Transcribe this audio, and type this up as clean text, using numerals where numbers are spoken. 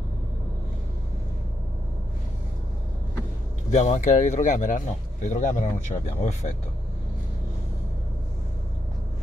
Abbiamo anche la retrocamera? No, retrocamera non ce l'abbiamo, perfetto.